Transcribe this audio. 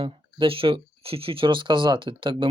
Дещо чуть-чуть розказати, так би.